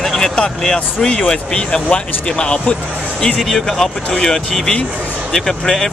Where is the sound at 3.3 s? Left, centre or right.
Centre.